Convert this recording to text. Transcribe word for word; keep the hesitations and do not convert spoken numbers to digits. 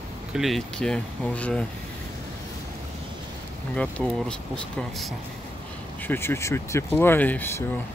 Клейкие уже готовы распускаться. Еще чуть-чуть тепла и все.